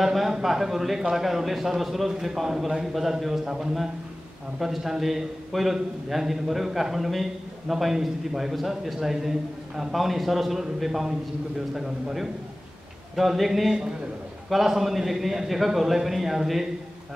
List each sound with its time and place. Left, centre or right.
0.0 s a man's voice: centre